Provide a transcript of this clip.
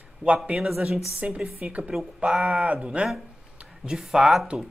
O apenas a gente sempre fica preocupado, né? De fato,